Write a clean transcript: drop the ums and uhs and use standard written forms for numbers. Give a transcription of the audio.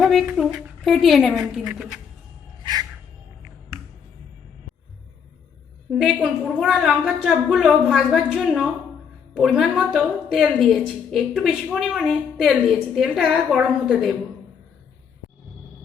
একটু ফেটিয়ে নেবেন কিন্তু। দেখুন, পুরভরা লঙ্কার চপগুলো ভাজবার জন্য পরিমাণ মতো তেল দিয়েছি, একটু বেশি পরিমাণে তেল দিয়েছি। তেলটা গরম হতে দেব।